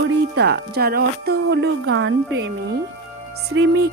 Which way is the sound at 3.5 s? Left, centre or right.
Right.